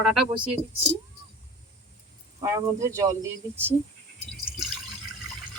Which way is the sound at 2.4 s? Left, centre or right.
Centre.